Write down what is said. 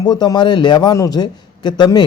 તમારે લેવાનો છે કે તમે.